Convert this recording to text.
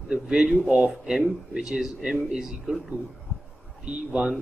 The value of m, which is m is equal to P1.